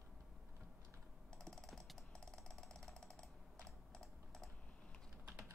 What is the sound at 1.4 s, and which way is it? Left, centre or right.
Ratchet, centre.